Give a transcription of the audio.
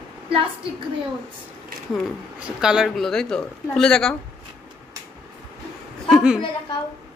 Plastic crayons. কালারগুলো তাই তো, খুলে দেখাও। সব খুলে দেখাও।